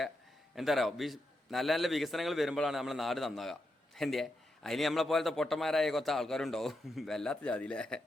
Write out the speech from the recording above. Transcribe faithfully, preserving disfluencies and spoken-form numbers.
എന്താ പറയുക, നല്ല നല്ല വികസനങ്ങൾ വരുമ്പോഴാണ് നമ്മുടെ നാട് നന്നാകുക. എന്തേ അതിന് നമ്മളെ പോലത്തെ പൊട്ടന്മാരായ കുറച്ച് ആൾക്കാരുണ്ടാവും. വല്ലാത്ത ജാതിയില്ലേ.